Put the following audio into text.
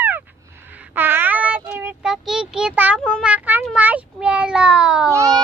Halo Kiki, kita mau makan marshmallow.